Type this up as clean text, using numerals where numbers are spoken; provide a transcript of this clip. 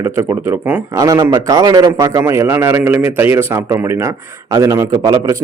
எடுத்து கொடுத்துருப்போம். ஆனால் நம்ம கால நேரம் பார்க்காம எல்லா நேரங்களுமே தயிரை சாப்பிட்டோம் அப்படின்னா அது நமக்கு பல பிரச்சனை.